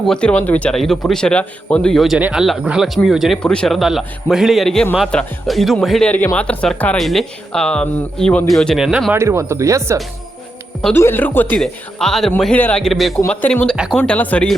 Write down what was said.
ಗೊತ್ತಿರುವಂಥ ವಿಚಾರ. ಇದು ಪುರುಷರ ಒಂದು ಯೋಜನೆ ಅಲ್ಲ. ಗೃಹಲಕ್ಷ್ಮಿ ಯೋಜನೆ ಪುರುಷರದಲ್ಲ, ಮಹಿಳೆಯರಿಗೆ ಮಾತ್ರ. ಇದು ಮಹಿಳೆಯರಿಗೆ ಮಾತ್ರ ಸರ್ಕಾರ ಇಲ್ಲಿ ಈ ಒಂದು ಯೋಜನೆಯನ್ನು ಮಾಡಿರುವಂಥದ್ದು. ಎಸ್, ಅದು ಎಲ್ರಿಗೂ ಗೊತ್ತಿದೆ. ಆದರೆ ಮಹಿಳೆಯರಾಗಿರಬೇಕು ಮತ್ತು ನಿಮ್ಮೊಂದು ಅಕೌಂಟ್ ಎಲ್ಲ ಸರಿ.